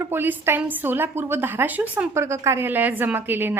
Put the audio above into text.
Police times Solapur व धाराशिव संपर्क कार्यालयात जमा केले.